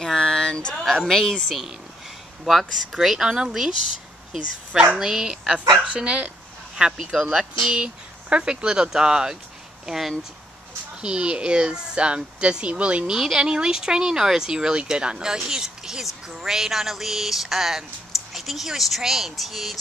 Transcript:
And amazing. Walks great on a leash. He's friendly, affectionate, happy-go-lucky, perfect little dog. And he is, will he need any leash training, or is he really good on the leash? No, he's great on a leash. I think he was trained. He